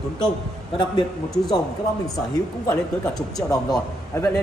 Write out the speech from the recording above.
Tốn công. Và đặc biệt một chú rồng các bác mình sở hữu cũng phải lên tới cả chục triệu đồng rồi. Vậy nên.